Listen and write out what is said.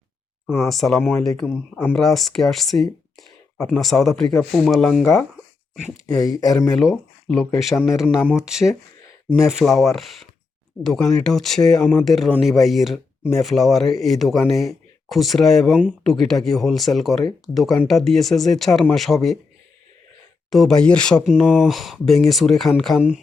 আসসালামু আলাইকুম। আমরা আজকে আসছি আপনার সাউথ আফ্রিকা পুমালাঙ্গা, এই এরমেলো লোকেশনের নাম হচ্ছে মেফ্লাওয়ার। দোকান এটা হচ্ছে আমাদের রনি ভাইয়ের মেফ্লাওয়ারে। এই দোকানে খুচরা এবং টুকিটাকি হোলসেল করে। দোকানটা দিয়েছে যে 4 মাস হবে। তো ভাইয়ের স্বপ্ন ভেঙে চুরে খান খান।